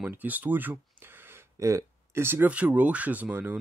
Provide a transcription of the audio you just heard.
Mano, que estúdio. Esse Graffiti Roaches, mano, eu